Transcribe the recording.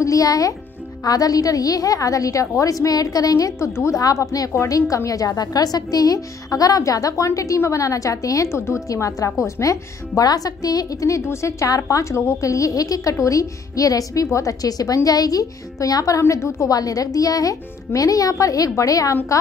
लिया है, आधा लीटर ये है, आधा लीटर और इसमें ऐड करेंगे। तो दूध आप अपने अकॉर्डिंग कम या ज़्यादा कर सकते हैं। अगर आप ज़्यादा क्वांटिटी में बनाना चाहते हैं तो दूध की मात्रा को उसमें बढ़ा सकते हैं। इतने दूध से 4-5 लोगों के लिए एक एक कटोरी ये रेसिपी बहुत अच्छे से बन जाएगी। तो यहाँ पर हमने दूध को उबालने रख दिया है। मैंने यहाँ पर एक बड़े आम का